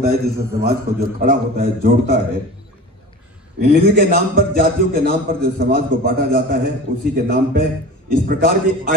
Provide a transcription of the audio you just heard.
है जिससे समाज को जो खड़ा होता है, जोड़ता है। रिलीजन के नाम पर, जातियों के नाम पर जो समाज को बांटा जाता है, उसी के नाम पे इस प्रकार की।